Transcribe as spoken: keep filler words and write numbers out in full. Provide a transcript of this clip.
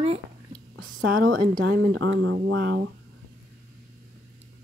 It. Saddle and diamond armor. Wow.